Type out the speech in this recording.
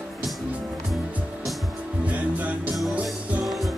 And I know it's gonna.